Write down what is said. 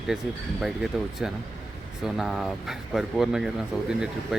పెట్టేసి బయటకైతే వచ్చాను. సో నా పరిపూర్ణంగా నా south India trip.